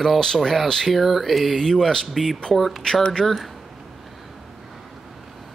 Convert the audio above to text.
It also has here a USB port charger.